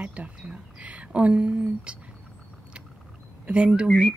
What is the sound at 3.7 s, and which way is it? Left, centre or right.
Speech, right.